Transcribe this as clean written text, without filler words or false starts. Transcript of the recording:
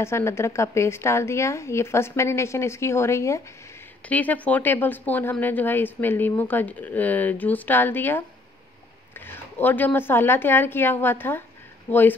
लहसुन अदरक का पेस्ट डाल दिया है। ये फर्स्ट मैरिनेशन इसकी हो रही है। 3 से 4 टेबल स्पून हमने जो है इसमें लीमू का जूस डाल दिया और जो मसाला तैयार किया हुआ था वो इस।